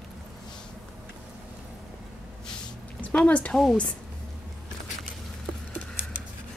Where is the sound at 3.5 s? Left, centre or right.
Centre.